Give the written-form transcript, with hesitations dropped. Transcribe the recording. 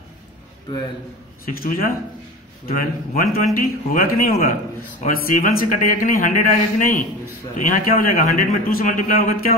12। 6 2 जा 12, 120 होगा कि नहीं होगा? और 7 से कटेगा कि नहीं, 100 आएगा कि नहीं? तो यहाँ क्या हो जाएगा, 100 में 2 से मल्टीप्लाई होगा तो क्या?